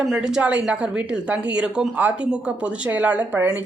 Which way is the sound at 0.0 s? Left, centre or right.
Centre.